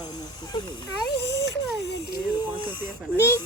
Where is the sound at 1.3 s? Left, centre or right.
Left.